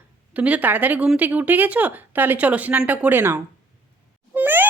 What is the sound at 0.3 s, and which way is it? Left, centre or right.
Speech, centre.